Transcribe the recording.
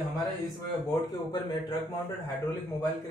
हमारे इस बोर्ड के ऊपर में truck mounted hydraulic mobile.